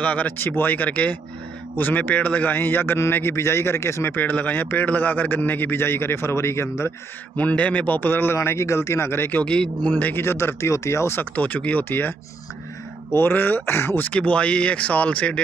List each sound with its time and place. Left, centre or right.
0.0 s a man's voice: centre; by 6.9 s left
7.3 s a man's voice: centre
9.4 s speech: centre
9.8 s a man's voice: left
10.2 s a man's voice: left
11.3 s a man's voice: centre
14.0 s speech: centre